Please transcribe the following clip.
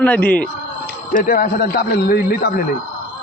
नाही ते. ते ते सध्या तापलेलं, लई लई तापलेलं.